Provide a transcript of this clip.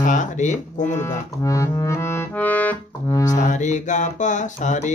সা রে কোমল গা, সা রে গা পা সা রে।